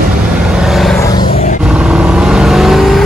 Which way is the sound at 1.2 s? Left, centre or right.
Left.